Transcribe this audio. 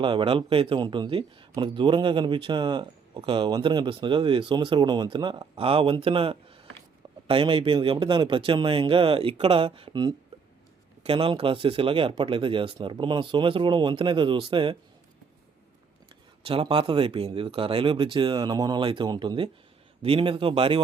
వెడల్పుగా అయితే ఉంటుంది. మనకు దూరంగా కనిపించిన ఒక వంతెన కనిపిస్తుంది కదా, ఇది సోమేశ్వరగూడెం వంతెన. ఆ వంతెన టైం అయిపోయింది కాబట్టి దానికి ప్రత్యామ్నాయంగా ఇక్కడ కెనాల్ క్రాస్ చేసేలాగా ఏర్పాట్లు అయితే చేస్తున్నారు. ఇప్పుడు మనం సోమేశ్వరగూడెం వంతెన అయితే చూస్తే చాలా పాతది అయిపోయింది. ఇది ఒక రైల్వే బ్రిడ్జ్ నమూనాలో అయితే ఉంటుంది. దీని మీద భారీ.